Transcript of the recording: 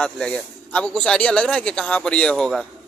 ले गए। आपको कुछ आइडिया लग रहा है कि कहाँ पर ये होगा?